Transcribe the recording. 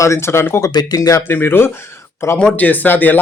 సాధించడానికి ఒక బెట్టింగ్ యాప్ని మీరు ప్రమోట్ చేస్తే అది ఎలా